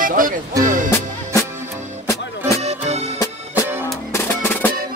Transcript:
Dark as fuck already.